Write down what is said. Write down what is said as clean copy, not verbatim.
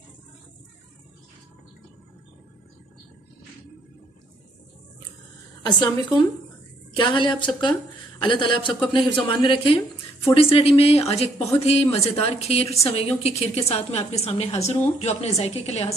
अस्सलाम वालेकुम, क्या हाल है आप सबका? अल्लाह ताला आप सबको अपने हिफ्ज़ अमान में रखे। Food is ready में आज एक बहुत ही मज़ेदार खीर, सेवइयों की खीर के साथ मैं आपके सामने हाजिर हूँ, जो अपने जायके के लिहाज।